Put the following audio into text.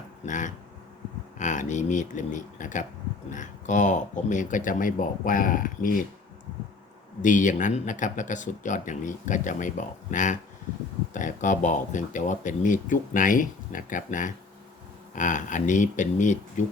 นะ นี่มีดเล่มนี้นะครับนะก็ผมเองก็จะไม่บอกว่ามีด ดีอย่างนั้นนะครับ แล้วก็สุดยอดอย่างนี้ก็จะไม่บอกนะ แต่ก็บอกเพียงแต่ว่าเป็นมีดยุคไหนนะครับนะ อันนี้เป็นมีดยุค